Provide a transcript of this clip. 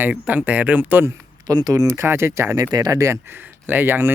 ตั้งแต่เริ่มต้นต้นทุนค่าใช้จ่ายในแต่ละเดือน และอย่างหนึ่ง